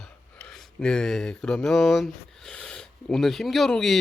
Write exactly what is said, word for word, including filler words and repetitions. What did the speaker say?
네, 그러면 오늘 힘겨루기.